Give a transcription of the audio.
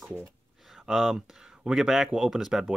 Cool. When we get back, we'll open this bad boy.